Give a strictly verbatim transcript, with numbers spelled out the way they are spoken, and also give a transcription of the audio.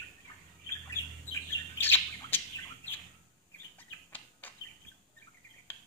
(no speech)